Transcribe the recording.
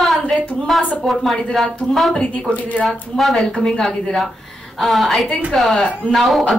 ಅಂದ್ರೆ ತುಂಬಾ ಸಪೋರ್ಟ್ ಮಾಡಿದೀರಾ, ತುಂಬಾ ಪ್ರೀತಿ ಕೊಟ್ಟಿದ್ದೀರಾ, ತುಂಬಾ ವೆಲ್ಕಮಿಂಗ್ ಆಗಿದ್ದೀರಾ. I think ನಾವು.